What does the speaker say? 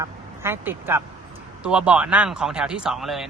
ให้ติดกับ ตัวเบาะนั่งของแถวที่ 2 เลย